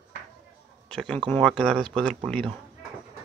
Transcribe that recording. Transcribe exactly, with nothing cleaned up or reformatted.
Chequen cómo va a quedar después del pulido.